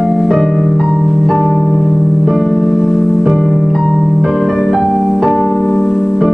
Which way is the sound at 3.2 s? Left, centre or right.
Centre.